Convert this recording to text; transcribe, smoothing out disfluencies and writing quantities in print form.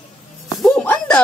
Boom, andar.